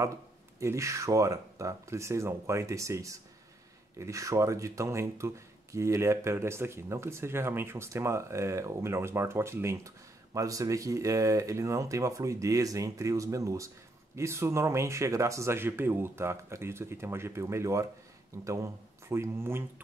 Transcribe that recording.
Ele chora, tá? 36 não, 46. Ele chora de tão lento que ele é perto desse daqui. Não que ele seja realmente um sistema, ou melhor, um smartwatch lento, mas você vê que ele não tem uma fluidez entre os menus. Isso normalmente é graças à GPU, tá? Acredito que aqui tem uma GPU melhor, então flui muito.